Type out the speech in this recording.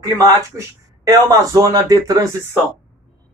Climáticos, é uma zona de transição.